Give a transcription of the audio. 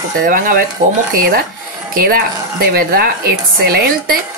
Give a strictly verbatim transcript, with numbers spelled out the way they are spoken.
Ustedes van a ver cómo queda. Queda de verdad excelente.